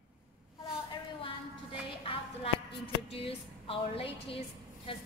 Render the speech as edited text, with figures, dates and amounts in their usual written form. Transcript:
Hello everyone, today I would like to introduce our latest test.